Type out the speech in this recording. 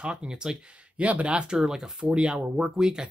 Talking. It's like, yeah, but after like a 40-hour work week, I